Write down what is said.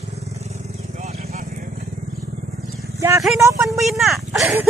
อยากให้นกมันบินอ่ะ